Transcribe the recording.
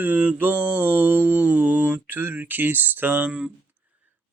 Doğu Türkistan.